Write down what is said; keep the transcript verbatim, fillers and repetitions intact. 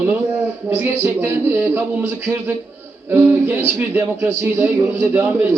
Biz gerçekten e, kabuğumuzu kırdık. E, genç bir demokrasiyle yolumuza devam edeceğiz.